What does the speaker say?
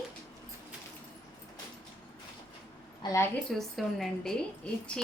అలాగే చూస్తూ ఉండండి. ఈ